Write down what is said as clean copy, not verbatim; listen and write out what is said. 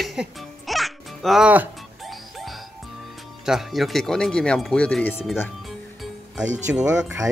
아, 자, 이렇게 꺼낸 김에 한번 보여드리겠습니다. 아, 이 친구가